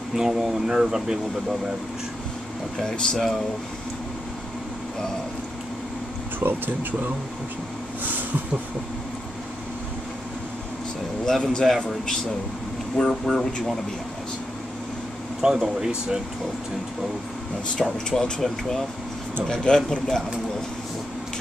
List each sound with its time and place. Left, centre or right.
0.1 s speech: centre
2.8 s speech: centre
6.4 s speech: right
11.2 s a man's voice: centre
12.9 s a man's voice: centre
15.4 s speech: centre
17.8 s a man's voice: centre